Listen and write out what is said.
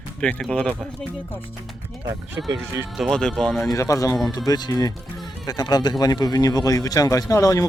Pięknie kolorowe. Różnej wielkości, nie? Tak, szybko wrzuciliśmy do wody, bo one nie za bardzo mogą tu być i tak naprawdę chyba nie powinni w ogóle ich wyciągać. No ale oni